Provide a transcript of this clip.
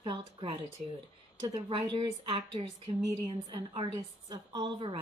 Gratitude to the writers, actors, comedians, and artists of all varieties.